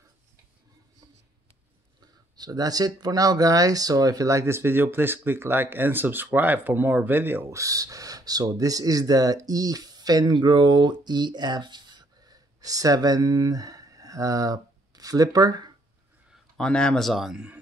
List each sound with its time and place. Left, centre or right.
2.3 s speech: right
7.4 s speech: right
16.5 s speech: centre